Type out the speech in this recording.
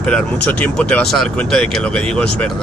Esperar mucho tiempo, te vas a dar cuenta de que lo que digo es verdad.